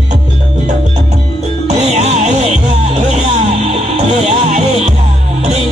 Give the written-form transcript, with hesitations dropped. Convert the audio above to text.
E A E A E A E A E A.